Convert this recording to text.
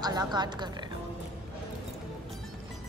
अला कार्ट कर रहे हैं।